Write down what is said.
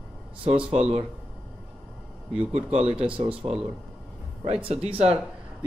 Source follower. You could call it a source follower, right? So these are